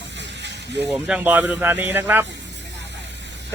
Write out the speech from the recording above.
อยู่ผมช่างบอยปทุมธานีนะครับ